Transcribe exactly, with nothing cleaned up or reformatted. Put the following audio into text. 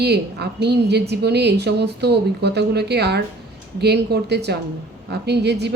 আপনি নিজের জীবনে এই সমস্ত অভিজ্ঞতাগুলোকে আর গেন করতে চান না। আপনি নিজের জীবনে।